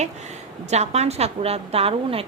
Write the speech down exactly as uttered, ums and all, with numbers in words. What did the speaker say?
Japan sakura দারুণ।